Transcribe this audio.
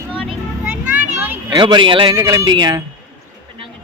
எங்கே போகிறீங்க எல்லாம்? எங்கே கிளம்பிட்டீங்க?